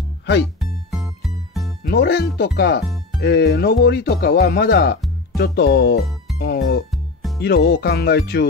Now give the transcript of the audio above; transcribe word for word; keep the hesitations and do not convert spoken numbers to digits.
はい。のれんとか、えー、上りとかはまだちょっと色を考え中。